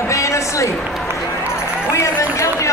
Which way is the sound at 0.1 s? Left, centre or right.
Left.